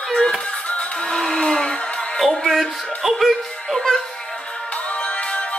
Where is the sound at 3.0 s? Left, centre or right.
Centre.